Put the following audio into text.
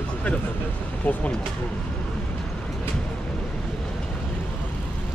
書いてあったんだよ。トースポにも。